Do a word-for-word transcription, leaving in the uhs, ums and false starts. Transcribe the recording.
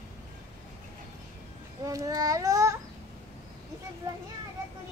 Dan lalu di sebelahnya ada tulisan.